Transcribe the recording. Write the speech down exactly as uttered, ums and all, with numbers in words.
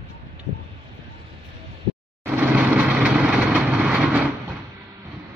(no speech)